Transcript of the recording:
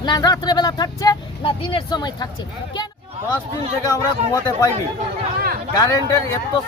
না রাত্রেবেলা থাকছে, না দিনের সময় থাকছে। কেন? 5 দিন থেকে আমরা ঘুমাতে পাইনি। কারেন্টের এত।